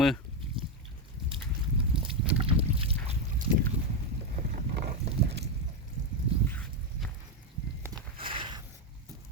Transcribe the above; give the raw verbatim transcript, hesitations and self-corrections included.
มือ